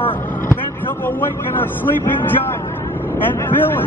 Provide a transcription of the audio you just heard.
Meant to awaken a sleeping giant. And Phil.